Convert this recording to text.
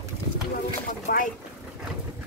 Hindi marunong mag-bike.